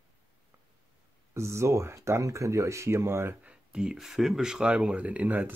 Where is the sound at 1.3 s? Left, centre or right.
Right.